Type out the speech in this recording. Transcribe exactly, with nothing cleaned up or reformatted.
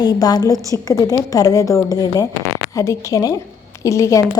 ಈ ಬಾಗಿಲು ಚಿಕ್ಕದಿದೆ, ಪರದೆ ದೊಡ್ಡದಿದೆ, ಅದಕ್ಕೇನೆ ಇಲ್ಲಿಗೆ ಅಂತ.